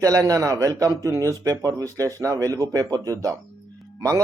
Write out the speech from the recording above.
Telangana, welcome to news paper విశ్లేషణ. వెలుగు paper చూద్దాం.